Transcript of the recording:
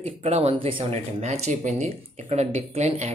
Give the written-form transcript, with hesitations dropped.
ఇక్కడ 1378 మ్యాచ్ అయిపోయింది. ఇక్కడ డిక్లైన్.